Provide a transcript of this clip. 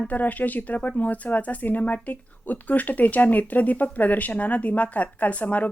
आंतरराष्ट्रीय चित्रपट महोत्सवाचा सिनेमॅटिक उत्कृष्टतेच्या नेत्रदीपक प्रदर्शनानं दिमाखात काल समारोप.